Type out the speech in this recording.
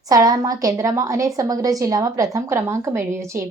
શાળામાં કેન્દ્રમાં અને સમગ્ર જિલ્લામાં પ્રથમ ક્રમાંક મેળવ્યો છે.